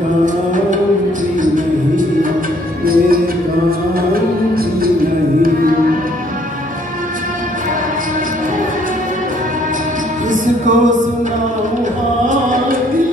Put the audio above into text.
काम की नहीं, मेरे काम की नहीं। किसको सुनाऊं हाल।